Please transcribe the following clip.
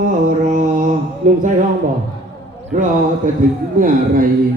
รอ ลุงไส้ทองบอก รอจะถึงเมื่อไหร